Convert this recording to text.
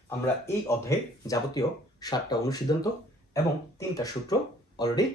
আমরা এই অধ্যায়ে যাবতীয় 7টা অনুসিদ্ধান্ত এবং 3টা সূত্র অলরেডি।